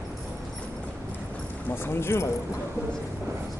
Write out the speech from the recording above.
まあ30枚。